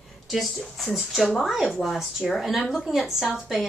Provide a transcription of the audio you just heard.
Just since July of last year, and I'm looking at South Bay.